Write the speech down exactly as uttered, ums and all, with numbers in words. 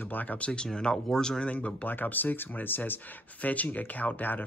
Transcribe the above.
Black Ops six, you know, not Warzone or anything, but Black Ops six, when it says fetching account data.